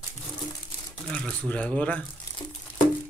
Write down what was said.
La rasuradora.